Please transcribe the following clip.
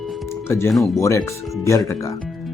કે જેનું બોરેક્સ 11%.